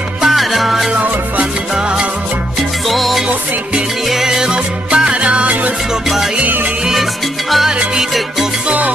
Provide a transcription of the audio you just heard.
Para la orfandad. Somos ingenieros para nuestro país, arquitectos.